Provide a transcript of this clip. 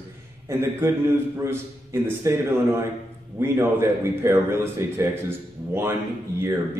And the good news, Bruce, in the state of Illinois, we know that we pay our real estate taxes 1 year.